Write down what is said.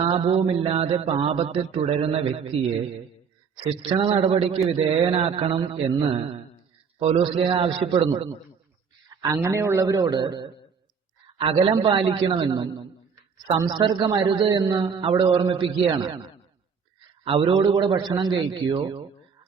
അനുതാപവുമില്ലാതെ പാപത്തിൽ തുടരുന്ന വ്യക്തിയെ ശിക്ഷണ നടപടിക്ക് വിധേയനാക്കണം എന്ന് പൗലോസ് ശ്ലീഹ ആവശ്യപ്പെടുന്നു. അങ്ങനെയുള്ളവരോട് അകലം പാലിക്കണമെന്നും സംസർഗമരുത് എന്ന് അവിടെ ഓർമ്മിപ്പിക്കുകയാണ്. അവരോടുകൂടെ ഭക്ഷണം കഴിക്കുകയോ